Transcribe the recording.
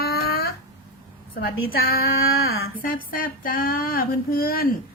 สวัสดีจ้า แซบแซบจ้าเพื่อนๆ